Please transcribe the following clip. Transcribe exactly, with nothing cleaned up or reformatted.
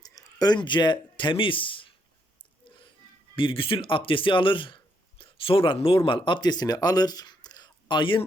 Önce temiz bir gusül abdesti alır. Sonra normal abdestini alır. Ayın